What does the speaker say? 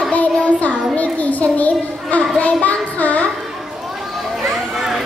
ไดโนเสาร์มีกี่ชนิด อะไรบ้างคะ?